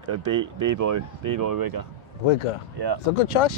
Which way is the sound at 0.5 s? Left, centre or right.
Right.